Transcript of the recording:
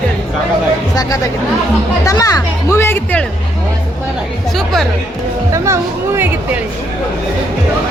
ಸಖತ್ತಾಗಿತ್ತು. ತಮ್ಮ, ಮೂವಿ ಹೇಗಿತ್ತು ಹೇಳು. ಸೂಪರ್. ತಮ್ಮ, ಮೂವಿ ಹೇಗಿತ್ತು ಹೇಳಿ.